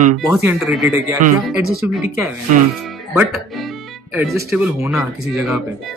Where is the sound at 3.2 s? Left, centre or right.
Centre.